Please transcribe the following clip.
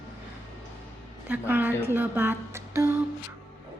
त्या काळातलं बाथटब.